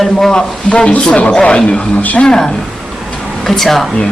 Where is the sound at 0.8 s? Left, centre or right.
Left; by 3.8 s centre.